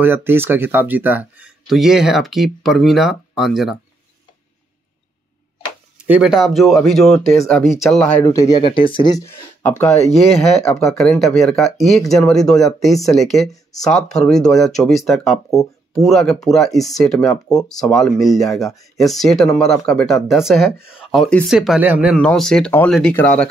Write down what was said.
2023 का खिताब जीता है? तो ये है आपकी परवीना आंजना। ये बेटा आप जो अभी जो टेस्ट अभी चल रहा है एडुटेरिया का टेस्ट सीरीज आपका, ये है आपका करंट अफेयर का 1 जनवरी 2023 से लेके 7 फरवरी 2024 तक आपको पूरा का पूरा इस सेट में आपको सवाल मिल जाएगा। यह सेट नंबर आपका बेटा 10 है और इससे पहले हमने 9 सेट ऑलरेडी करा रखा।